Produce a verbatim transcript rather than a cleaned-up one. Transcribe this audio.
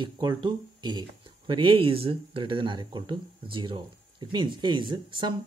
Equal to a, where a is greater than or equal to zero. It means a is some.